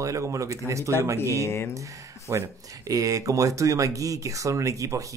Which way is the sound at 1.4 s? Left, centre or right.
Left.